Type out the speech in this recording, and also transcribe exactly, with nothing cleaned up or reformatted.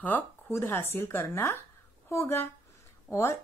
हक खुद हासिल करना होगा। और।